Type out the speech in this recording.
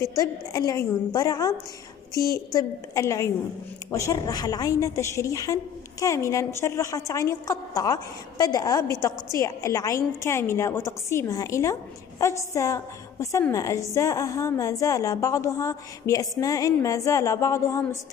بطب العيون، برع في طب العيون. وشرح العين تشريحا كاملا، شرح تعني قطع، بدأ بتقطيع العين كاملة وتقسيمها إلى أجزاء، وسمى أجزاءها ما زال بعضها بأسماء ما زال بعضها.